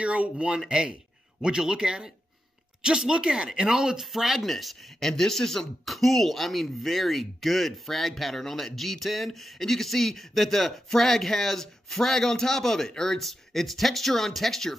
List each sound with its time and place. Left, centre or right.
0.0 s speech: right
0.7 s speech: right; by 14.8 s centre